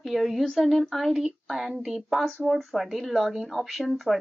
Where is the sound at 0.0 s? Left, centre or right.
Centre.